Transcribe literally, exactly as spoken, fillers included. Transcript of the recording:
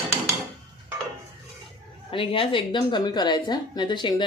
आणि गॅस एकदम कमी करायचा, नाहीतर शेंगदाणे.